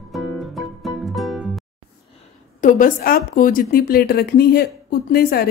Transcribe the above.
तो बस आपको जितनी प्लेट रखनी है उतने सारे।